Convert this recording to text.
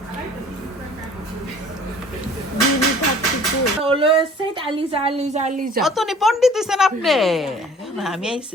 Always said Aliza, Aliza, Aliza. অতনি পণ্ডিত হইছেন আপনি। না, আমি আইছি।